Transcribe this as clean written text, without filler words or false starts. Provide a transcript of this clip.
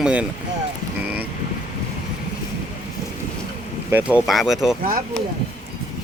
หมื่น เบอร์โทรป๋าเบอร์โทร ครับผู้ใหญ่